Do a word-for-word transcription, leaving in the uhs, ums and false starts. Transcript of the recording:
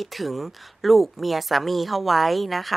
คิดถึงลูกเมียสามีเข้าไว้นะคะ